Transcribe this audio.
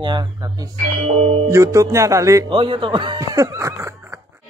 Gratis. YouTube-nya kali. Oh, YouTube.